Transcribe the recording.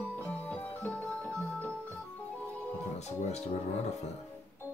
I think that's the worst I've ever had off it.